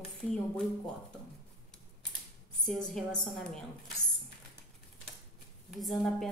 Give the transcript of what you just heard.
Confiam, boicotam seus relacionamentos, visando apenas.